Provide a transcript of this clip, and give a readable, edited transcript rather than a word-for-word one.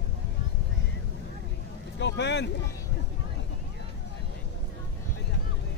Let's go, Penn.